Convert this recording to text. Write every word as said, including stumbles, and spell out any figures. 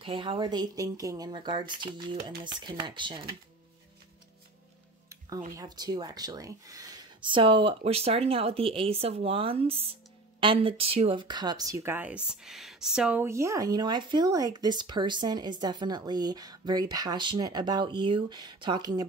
Okay, how are they thinking in regards to you and this connection? Oh, we have two actually. So we're starting out with the Ace of Wands and the Two of Cups, you guys. So yeah, you know, I feel like this person is definitely very passionate about you, talking about